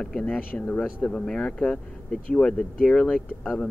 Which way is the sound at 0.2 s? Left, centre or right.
Left.